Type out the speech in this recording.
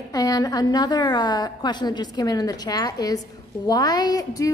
And another question that just came in the chat is, why do